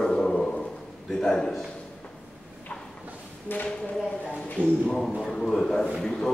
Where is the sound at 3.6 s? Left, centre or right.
Centre.